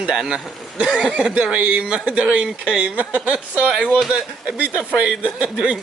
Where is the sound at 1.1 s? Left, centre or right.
Right.